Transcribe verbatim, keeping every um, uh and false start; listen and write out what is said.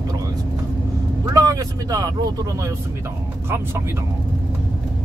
돌아가겠습니다. 올라가겠습니다. 로드러너였습니다. 감사합니다.